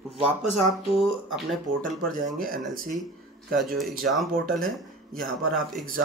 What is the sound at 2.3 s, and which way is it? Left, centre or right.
Speech, right.